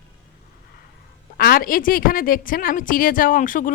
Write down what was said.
আর এই যে এখানে দেখছেন আমি চিড়ে যাওয়া অংশগুলো।